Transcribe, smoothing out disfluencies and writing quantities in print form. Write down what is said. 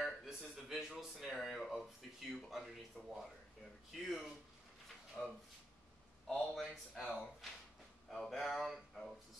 This is the visual scenario of the cube underneath the water. You have a cube of all lengths L, L down, L to the